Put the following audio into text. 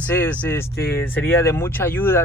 Entonces, sería de mucha ayuda.